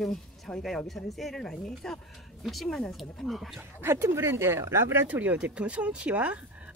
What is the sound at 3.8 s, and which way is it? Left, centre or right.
Speech, right.